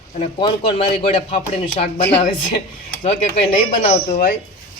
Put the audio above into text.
અને કોણ કોણ મારી ગોળે ફાફડીનું શાક બનાવે છે? જો કે કોઈ નહીં બનાવતું હોય.